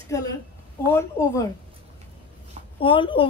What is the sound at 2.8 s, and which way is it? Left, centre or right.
Speech, left.